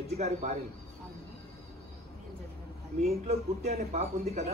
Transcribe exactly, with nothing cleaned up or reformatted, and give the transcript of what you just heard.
Judge గారి భార్యను. మీ ఇంట్లో కుట్టి అనే పాప ఉంది కదా?